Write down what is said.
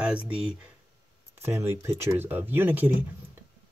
As the family pictures of Unikitty.